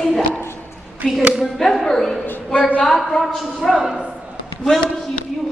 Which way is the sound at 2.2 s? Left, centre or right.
Left.